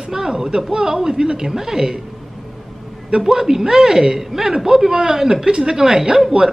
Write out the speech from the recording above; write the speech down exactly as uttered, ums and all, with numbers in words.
Smile. The boy always be looking mad. The boy be mad. Man, the boy be around in the pictures looking like a young boy.